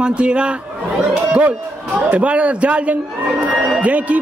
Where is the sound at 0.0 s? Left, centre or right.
Right.